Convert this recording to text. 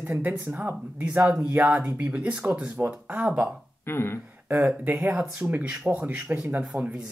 Tendenzen haben. Die sagen, ja, die Bibel ist Gottes Wort, aber der Herr hat zu mir gesprochen, die sprechen dann von